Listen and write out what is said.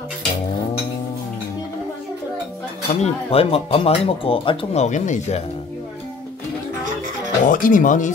오. 하민이 밥 많이 먹고 알통 나오겠네 이제. 이미 많이.